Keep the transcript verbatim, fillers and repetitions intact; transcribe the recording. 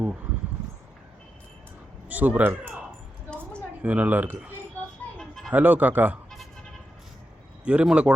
சூப்பராக இருக்குது. இது நல்லா இருக்குது. ஹலோ காக்கா, எரிமலை.